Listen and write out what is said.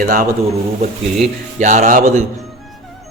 ஏதாவது ஒரு ரூபத்தில் யாராவது.